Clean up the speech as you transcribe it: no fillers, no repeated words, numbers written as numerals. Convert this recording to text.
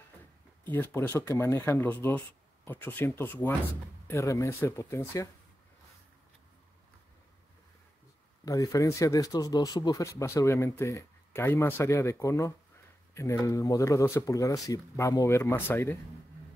Y es por eso que manejan los dos 800 watts RMS de potencia. La diferencia de estos dos subwoofers va a ser obviamente que hay más área de cono en el modelo de 12 pulgadas y va a mover más aire.